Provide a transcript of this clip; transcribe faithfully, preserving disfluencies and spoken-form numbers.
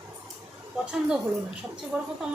পছন্দ হলো না। সবচেয়ে বড় কথা।